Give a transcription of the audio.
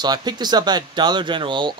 So I picked this up at Dollar General.